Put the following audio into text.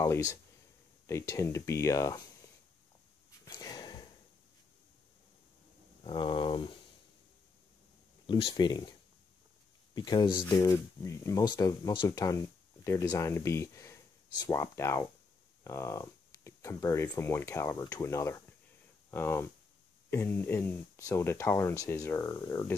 They tend to be loose fitting because they're most of the time they're designed to be swapped out, converted from one caliber to another, and so the tolerances are